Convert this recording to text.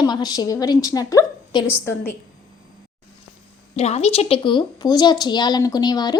మహర్షి వివరించినట్లు తెలుస్తుంది. రావి చెట్టుకు పూజ చేయాలనుకునేవారు.